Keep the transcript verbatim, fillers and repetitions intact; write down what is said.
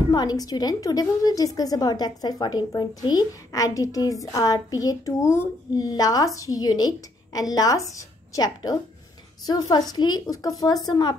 Morning student, today we will discuss about the exercise fourteen point three and it is our P A two last unit and last chapter. So firstly उसका first sum आप।